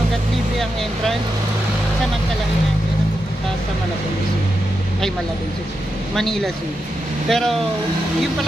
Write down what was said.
Hanggat libre ang entrance, samantalahin natin na pumunta sa Malabon Zoo. Ay, Malabon Zoo. Manila Zoo. Pero, yun pala.